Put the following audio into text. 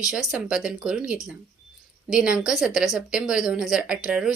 विश्वास संपादन करून घेतला. दिनांक 17 सप्टेंबर 2018 रोजी.